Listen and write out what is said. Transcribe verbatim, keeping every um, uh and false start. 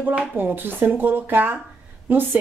Regular o ponto. Se você não colocar, não sei.